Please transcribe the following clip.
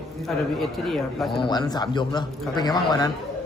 RWS ที่นี่ครับ อ๋อวันนั้นสามยกเนาะเป็นไงบ้างวันนั้น